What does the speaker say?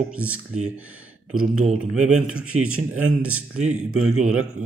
Riskli durumda olduğunu ve ben Türkiye için en riskli bölge olarak